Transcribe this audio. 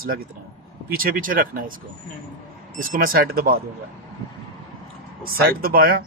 कितना है, पीछे पीछे रखना है इसको। इसको मैं सेट दबा दूंगा, सेट दबाया।